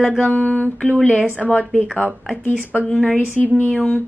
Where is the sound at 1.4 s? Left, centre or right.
Centre.